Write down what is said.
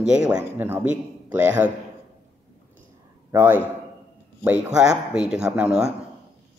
Giấy các bạn, nên họ biết lẹ hơn. Rồi bị khóa app vì trường hợp nào nữa?